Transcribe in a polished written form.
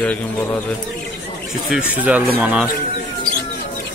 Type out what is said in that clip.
Yəqin baladır. Cütü 350 manat.